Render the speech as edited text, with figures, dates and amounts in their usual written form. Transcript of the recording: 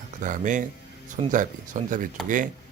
그 다음에 손잡이 쪽에.